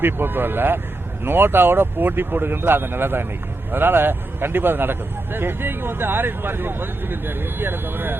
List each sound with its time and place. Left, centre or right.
0.0 s speech: right